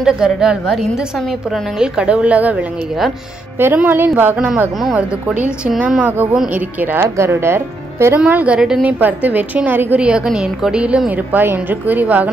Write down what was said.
கருடாழ்வார் இந்து சமய புராணங்களில் கடவுளாக விளங்குகிறார். பெருமாளின் வாகனமாகவும் அவரது கொடியில் சின்னமாகவும் இருக்கிறார் கருடர். பெருமாள் கருடனை பார்த்து வெற்றியின் அறிகுறியாக நீ என் கொடியிலும் இருப்பாய் என்று கூறி வாகன.